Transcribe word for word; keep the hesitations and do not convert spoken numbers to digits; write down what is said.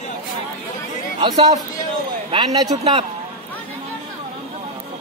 Ausaf, man नहीं छूटना।